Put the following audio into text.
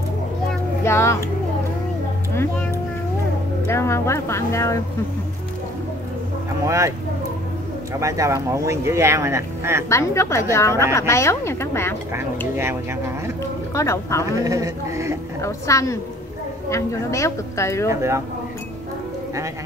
Giòn. Ừ. Rau ngon quá, con ăn rau luôn. Bạn muội ơi, các bạn cho bạn muội nguyên dĩa rau này nè ha. Bánh rất là giòn, rất là béo nha các bạn. Ăn nguyên dĩa rau ngon lắm. Có đậu phộng, đậu xanh, ăn vô nó béo cực kỳ luôn. Ăn được không? Ăn.